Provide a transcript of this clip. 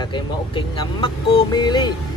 Cái mẫu kính ngắm Marco Mili.